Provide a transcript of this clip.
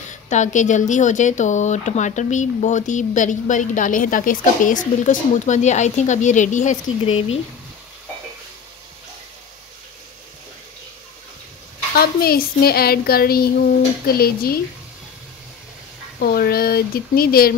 ताकि जल्दी हो जाए। तो टमाटर भी बहुत ही बारीक बारीक डाले हैं ताकि इसका पेस्ट बिल्कुल स्मूथ बन जाए। I think अब ये रेडी है इसकी ग्रेवी। अब मैं इसमें ऐड कर रही हूँ कलेजी, और जितनी देर।